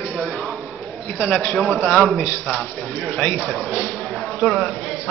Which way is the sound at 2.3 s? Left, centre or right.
Left.